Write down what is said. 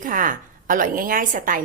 ค่ะ อร่อยง่ายๆสไตล์